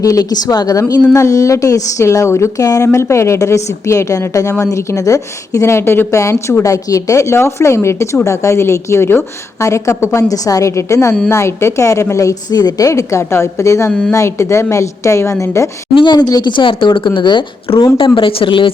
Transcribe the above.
വീഡിയോയിലേക്ക് സ്വാഗതം. ഇന്ന് നല്ല ടേസ്റ്റുള്ള ഒരു കാരമൽ പേടയുടെ റെസിപ്പി ആയിട്ടാണ് കേട്ടോ ഞാൻ വന്നിരിക്കുന്നത്. ഇതിനായിട്ടൊരു പാൻ ചൂടാക്കിയിട്ട് ലോ ഫ്ലെയിമിലിട്ട് ചൂടാക്കുക. ഇതിലേക്ക് ഒരു അര കപ്പ് പഞ്ചസാര ഇട്ടിട്ട് നന്നായിട്ട് കാരമലൈസ് ചെയ്തിട്ട് എടുക്കുക കേട്ടോ. ഇപ്പോൾ ഇത് നന്നായിട്ട് ഇത് മെൽറ്റായി വന്നിട്ടുണ്ട്. ഇനി ഞാനിതിലേക്ക് ചേർത്ത് കൊടുക്കുന്നത് റൂം ടെമ്പറേച്ചറിൽ